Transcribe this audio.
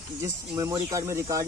जिस memory card में record.